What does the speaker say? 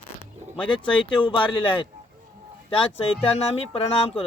म्हणजे चैत्य उभारलेले आहेत. त्या चैत्यांना मी प्रणाम करतो.